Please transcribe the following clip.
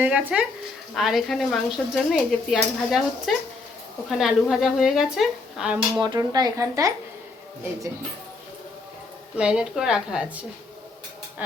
হয়ে গেছে। আর এখানে মাংসের জন্য এই যে পেঁয়াজ ভাজা হচ্ছে, ওখানে আলু ভাজা হয়ে গেছে, আর মটনটা এখানটায় এই যে ম্যারিনেট করে রাখা আছে।